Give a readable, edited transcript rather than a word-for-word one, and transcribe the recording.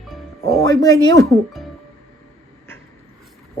โอ้ยเมื่อยนิ้ว